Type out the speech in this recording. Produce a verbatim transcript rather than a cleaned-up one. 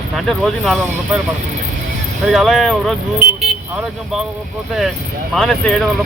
అంటే రోజుకి నాలుగు వందల రూపాయలు పడుతుంది. మరి అలాగే ఒక రోజు ఆరోగ్యం బాగోకపోతే మానేస్తే ఏడు వందల.